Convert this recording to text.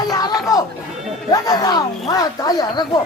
அரகோ. தாய் அரகோ.